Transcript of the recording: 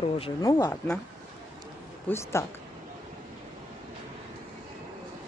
Тоже. Ну ладно, пусть так.